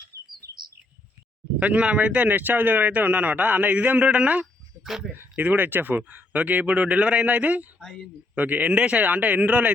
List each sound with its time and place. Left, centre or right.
0.1 s chirp: right
1.5 s a man's voice: right
4.8 s speech: centre
5.4 s a man's voice: right